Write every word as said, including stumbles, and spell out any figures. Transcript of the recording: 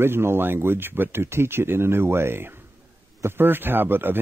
Original language, but to teach it in a new way. The first habit of